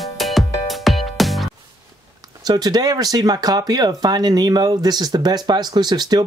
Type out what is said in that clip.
So today I received my copy of Finding Nemo. This is the Best Buy exclusive.